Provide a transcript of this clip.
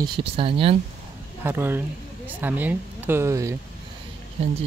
24년 8월 3일 토요일 현지.